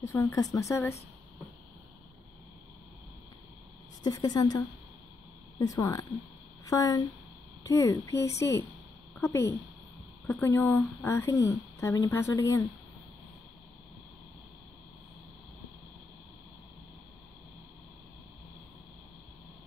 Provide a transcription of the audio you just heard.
This one, customer service. Certificate center. This one, phone, 2, PC, copy. Click on your thingy, type in your password again.